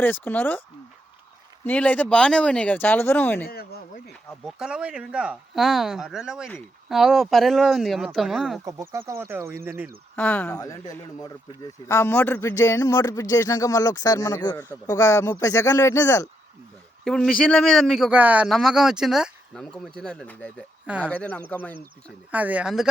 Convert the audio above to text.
వేసుకున్నారు. నీళ్ళు అయితే బాగానే పోయినాయి కదా, చాలా దూరం పోయినాయి. పోయినాయి. ఆ బొక్కలో పోయినాయి ఇంకా. పర్రెలో పోయినాయి. ఓ పర్రెలో ఉంది కదా మొత్తం. ఒక బొక్కక పోతాయి ఇంత నీళ్ళు. కావాలంటే ఎల్లుండి మోటార్ ఫిట్ చేసి ఆ మోటార్ ఫిట్ చేయండి. మోటార్ ఫిట్ చేసినాక మళ్ళీ ఒకసారి మనకు ఒక 30 సెకండ్లు పెట్టినా చాలు. ఇప్పుడు మిషన్ల మీద మీకు ఒక నమ్మకం వచ్చిందా? నమ్మకం వచ్చిందా? ఇదైతే నాకైతే నమ్మకం అనిపించింది. అదే అందుకని.